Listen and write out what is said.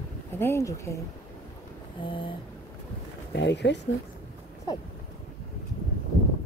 An angel came. Merry Christmas. So.